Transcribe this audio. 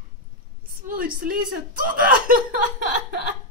Сволочь, слезь оттуда!